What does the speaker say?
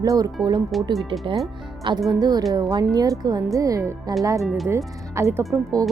ஒரு கோலம் போட்டு விட்டுட்டேன். அது வந்து ஒரு 1 இயர்க்கு வந்து நல்லா இருந்தது. அதுக்கப்புறம் போக.